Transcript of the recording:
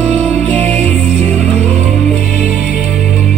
Gates to open.